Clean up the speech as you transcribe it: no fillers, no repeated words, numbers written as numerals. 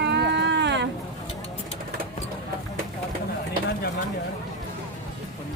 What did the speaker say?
นี่นั่นอย่างนั้นเดี๋ยว